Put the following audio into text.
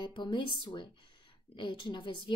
Pomysły, czy nowe związki.